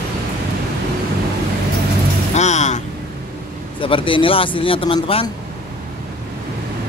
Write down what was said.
Nah, seperti inilah hasilnya teman-teman.